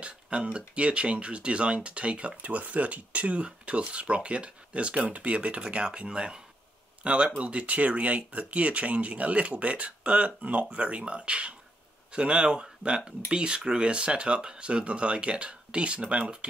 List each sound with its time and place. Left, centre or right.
0.0 s speech: right